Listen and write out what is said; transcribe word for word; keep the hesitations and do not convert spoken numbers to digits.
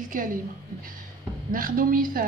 الكلمة. ناخذ مثال.